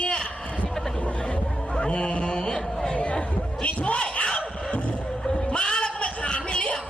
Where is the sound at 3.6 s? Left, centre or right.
Left.